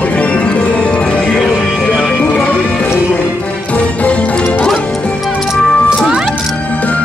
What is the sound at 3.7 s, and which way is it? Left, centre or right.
Music, left.